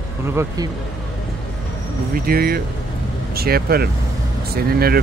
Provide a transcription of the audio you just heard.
Bunu bakayım. Bu videoyu şey yaparım. Seninle.